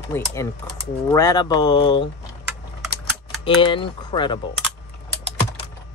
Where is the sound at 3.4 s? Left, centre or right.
Left.